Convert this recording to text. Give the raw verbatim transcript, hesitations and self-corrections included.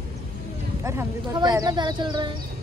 और हम भी बहुत प्यारे। हवा इतना प्यारा चल रहा है।